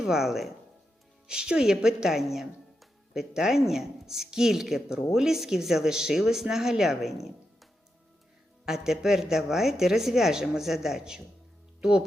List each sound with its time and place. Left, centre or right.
0.0 s speech: centre